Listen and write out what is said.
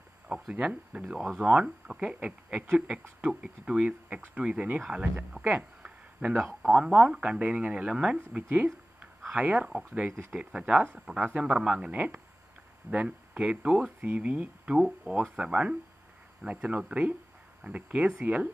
oxygen, that is ozone. Okay, X2 is any halogen. Okay, then the compound containing an element which is higher oxidized state, such as potassium permanganate, then K2CV2O7 and HNO3 and KCl.